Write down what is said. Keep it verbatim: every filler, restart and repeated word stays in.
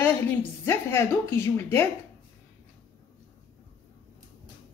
ساهلين بزاف هادو، كيجيو لذاذ.